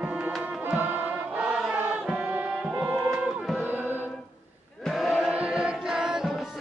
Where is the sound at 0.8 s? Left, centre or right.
Right.